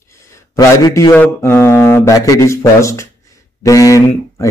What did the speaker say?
Priority of bracket is first, then.